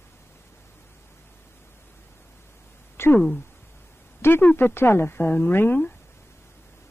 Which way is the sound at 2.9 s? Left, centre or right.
Left.